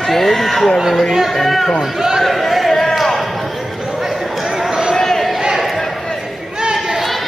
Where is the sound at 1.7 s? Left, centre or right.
Centre.